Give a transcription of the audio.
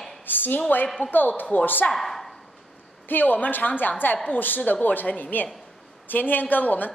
行为不够妥善。譬如我们常讲，在布施的过程里面，前天跟我们。